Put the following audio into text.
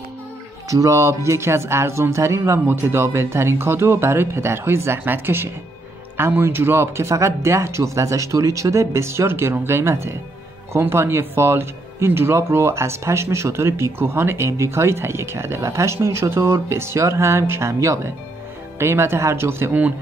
جوراب یکی از ارزانترین و متداولترین کادو برای پدرهای زحمتکشه. اما این جوراب که فقط 10 جفت ازش تولید شده بسیار گرون قیمته. کمپانی فالک این جوراب رو از پشم شتر بیکوهان امریکایی تهیه کرده و پشم این شتر بسیار هم کمیابه. قیمت هر جفت اون.